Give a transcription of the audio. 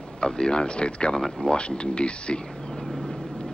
Of the United States government in Washington, D.C.